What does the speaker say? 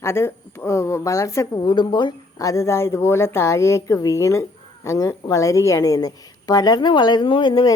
അത് വളർച്ച കൂടുമ്പോൾ അത് ഇതുപോലെ താഴേക്ക് വീണ് അങ്ങ് വളരുകയാണ് ചെയ്യുന്നത്. പടർന്ന് വളരുന്നു എന്ന്.